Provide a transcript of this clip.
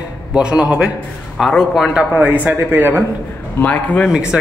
বসানো হবে। আরও পয়েন্ট আপনারা এই সাইডে পেয়ে যাবেন। Microwave mixer.